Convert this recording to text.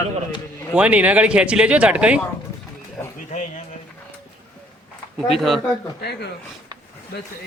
કોઈ નહીં, એના ગાડી ખેંચી લેજો ઝટકાઈ. ઊભી થા.